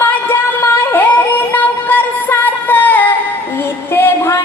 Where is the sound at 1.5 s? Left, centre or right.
Left.